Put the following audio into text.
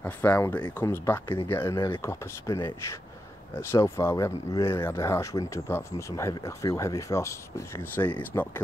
I found that it comes back and you get an early crop of spinach. So far we haven't really had a harsh winter apart from a few heavy frosts, but as you can see it's not